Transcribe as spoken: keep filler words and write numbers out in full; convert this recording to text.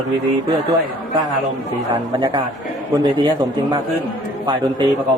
นเวทีเพื่อช่วยสร้างอารมณ์สีสันบรรยากาศบนเวทีให้สมจริงมากขึ้น ฝ่ายดนตรีประกอบ